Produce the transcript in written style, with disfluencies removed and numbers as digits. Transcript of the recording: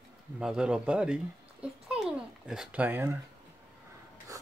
My little buddy is playing it. Is playing.